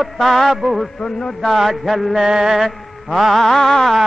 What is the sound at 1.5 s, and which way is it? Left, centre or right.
Mantra, centre.